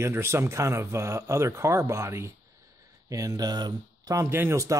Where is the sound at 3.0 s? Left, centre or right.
Right.